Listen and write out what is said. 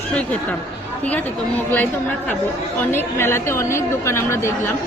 অবশ্যই খেতাম, ঠিক আছে? তো মোগলাই তো আমরা খাবো। অনেক মেলাতে অনেক দোকান আমরা দেখলাম।